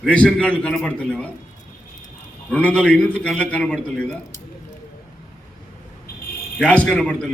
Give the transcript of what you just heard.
Ration కార్డులు కనబడతలేవా? 200 యూనిట్లు కళ్ళకు కనబడతలేదా? గ్యాస్ కనబడతలేదా?